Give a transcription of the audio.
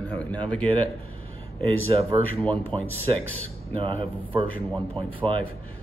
How to navigate it is version 1.6. Now I have version 1.5.